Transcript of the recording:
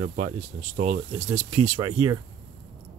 The butt is installed is this piece right here.